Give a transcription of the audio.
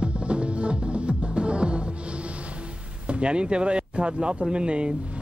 يعني انت برأيك هذا العطل منين؟